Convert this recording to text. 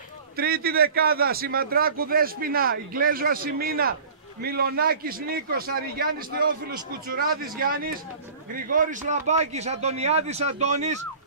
Τρίτη δεκάδα, Σημαντράκου Δέσποινα, Ιγκλέζου Ασημίνα, Μιλονάκης Νίκος, Αριγιάννης Θεόφιλος, Κουτσουράδης Γιάννης, Γρηγόρης Λαμπάκης, Αντωνιάδης Αντώνης.